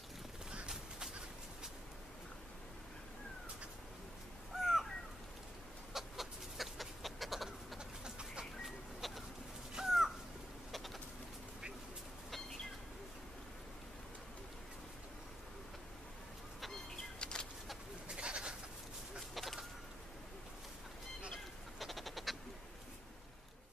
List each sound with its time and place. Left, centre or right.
4.6 s crow: centre
5.9 s chicken: centre
8.0 s bird: right
8.6 s bird: centre
9.8 s crow: centre
10.7 s bird: centre
17.2 s a sound: centre
18.0 s bird: right
19.1 s a sound: centre
21.7 s a sound: centre